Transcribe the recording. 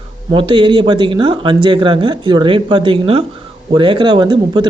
மொத்த ஏரியா பார்த்தீங்கன்னா 5 ஏக்கராங்க. இதோட ரேட் பார்த்தீங்கன்னா ஒரு ஏக்கரா வந்து 32.